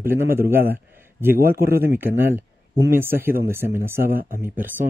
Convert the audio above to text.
En plena madrugada llegó al correo de mi canal un mensaje donde se amenazaba a mi persona.